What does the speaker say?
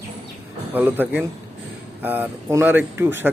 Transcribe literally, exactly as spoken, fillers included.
ভালো থাকেন। আর ওনার একটু।